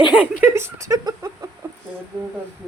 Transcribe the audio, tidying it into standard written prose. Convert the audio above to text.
দুষ্টু।